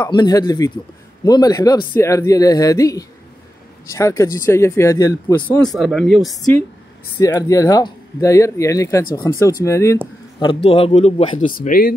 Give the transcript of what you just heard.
من هذا الفيديو. المهم الحباب السعر ديالها هذه شحال كتجي حتى هي فيها ديال ال puissance 460، السعر ديالها داير يعني كانت ب 85، ردوها قولوا ب 71.